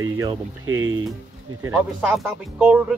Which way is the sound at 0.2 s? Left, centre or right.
Centre.